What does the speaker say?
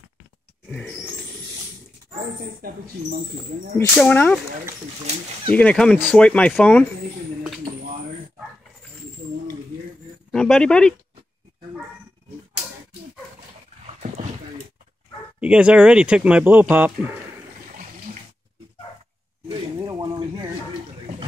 You showing off? You gonna come and swipe my phone? Huh, buddy, buddy? You guys already took my blow pop. There's a little one over here.